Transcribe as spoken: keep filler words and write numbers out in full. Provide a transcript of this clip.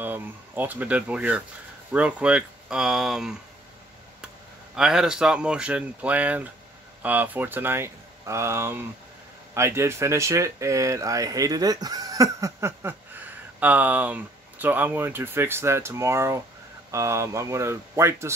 Um, Ultimate Deadpool here. Real quick, um, I had a stop motion planned uh, for tonight. Um, I did finish it, and I hated it. um, so I'm going to fix that tomorrow. Um, I'm going to wipe the